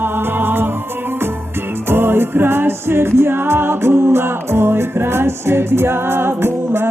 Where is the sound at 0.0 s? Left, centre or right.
Right.